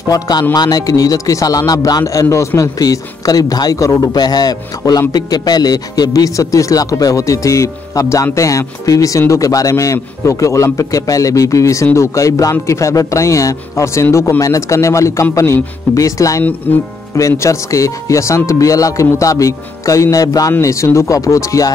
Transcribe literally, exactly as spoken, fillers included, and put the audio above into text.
Spot का अनुमान है कि नीरज की सालाना brand endorsement fees करीब ढाई करोड़ रुपए है। ओलंपिक के पहले ये बीस से तीस लाख रुपए होती थी। अब जानते हैं पीवी सिंधु के बारे में। टोक्यो ओलंपिक के पहले भी पीवी सिंधु कई ब्रांड की फेवरेट रही हैं और सिंधु को मैनेज करने वाली company baseline ventures के यशवंत बियला के मुताबिक कई नए ब्रांड ने सिंधु को अप्रोच किया है।